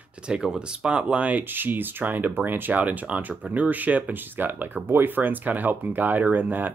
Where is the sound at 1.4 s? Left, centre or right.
Right.